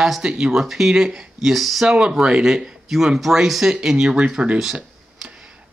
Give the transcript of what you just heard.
It, you repeat it, you celebrate it, you embrace it, and you reproduce it.